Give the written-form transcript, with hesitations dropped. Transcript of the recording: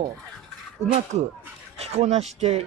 うまく着こなして。